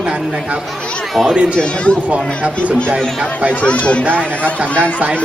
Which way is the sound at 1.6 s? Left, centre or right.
Left.